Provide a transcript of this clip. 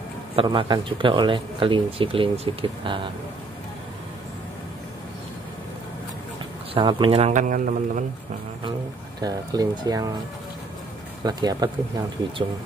termakan juga oleh kelinci-kelinci kita. Sangat menyenangkan kan teman-teman. Ada kelinci yang lagi apa tuh yang di ujung.